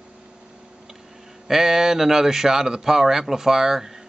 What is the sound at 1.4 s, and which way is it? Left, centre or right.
Speech, centre.